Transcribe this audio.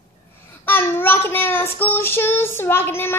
I'm rocking in my school shoes, rocking in my